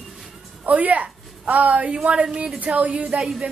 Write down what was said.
Oh yeah, he wanted me to tell you that you've been